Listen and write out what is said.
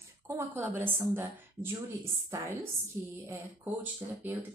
Com a colaboração da Julie Stiles, que é coach, terapeuta.